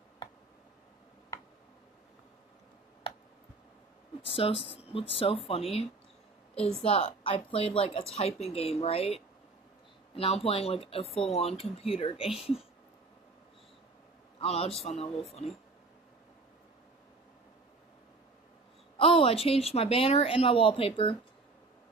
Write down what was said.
What's so funny is that I played like a typing game, right? And now I'm playing like a full-on computer game. I don't know, I just found that a little funny. Oh, I changed my banner and my wallpaper.